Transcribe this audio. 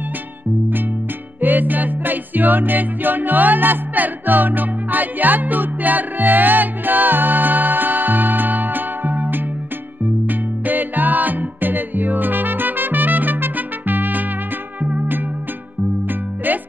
Esas traiciones yo no las perdono, allá tú te arreglas delante de Dios. Tres.